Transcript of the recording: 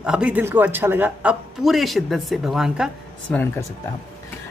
अभी दिल को अच्छा लगा, अब पूरे शिद्दत से भगवान का स्मरण कर सकता हूँ।